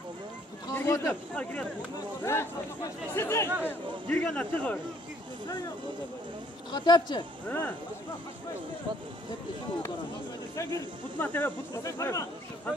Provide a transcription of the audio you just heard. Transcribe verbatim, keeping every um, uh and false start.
Бутка отуп. Бутка кирет. Киргенде тыгы. Бутка тепчи. Бутма тебе, бутма.